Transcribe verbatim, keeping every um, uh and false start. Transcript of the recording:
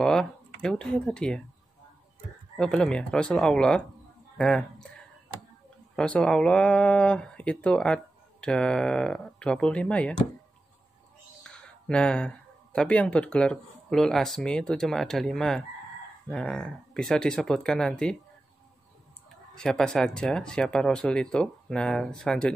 Ya udah ya tadi ya. Oh, belum ya. Rasul Allah. Nah, Rasul Allah itu ada dua puluh lima ya. Nah, tapi yang bergelar Ulul Azmi itu cuma ada lima. Nah, bisa disebutkan nanti siapa saja, siapa Rasul itu. Nah, selanjutnya.